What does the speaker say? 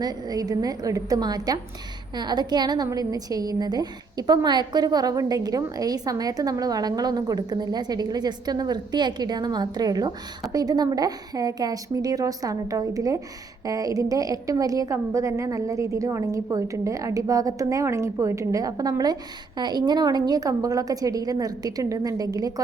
ഇതിന്ന് എടുത്ത് മാറ്റാം. അതൊക്കെയാണ് നമ്മൾ ഇന്ന് ചെയ്യുന്നത്. ഇപ്പം മഴക്കൊരു കുറവുണ്ടെങ്കിലും ഈ സമയത്ത് നമ്മൾ വളങ്ങളൊന്നും കൊടുക്കുന്നില്ല. ചെടികൾ ജസ്റ്റ് ഒന്ന് വൃത്തിയാക്കി ഇടുകയെന്ന് മാത്രമേ ഉള്ളൂ. അപ്പോൾ ഇത് നമ്മുടെ കാശ്മീരി റോസ് ആണ് കേട്ടോ. ഇതിന്റെ ഏറ്റവും വലിയ കമ്പ് തന്നെ നല്ല രീതിയിൽ ഉണങ്ങിപ്പോയിട്ടുണ്ട്. അടിഭാഗത്തുനിന്നേ ഉണങ്ങിപ്പോയിട്ടുണ്ട്. അപ്പോൾ നമ്മൾ ഇങ്ങനെ ഉണങ്ങിയ കമ്പുകളൊക്കെ ചെടിയിൽ നിർത്തിയിട്ടുണ്ടെന്നുണ്ടെങ്കിൽ.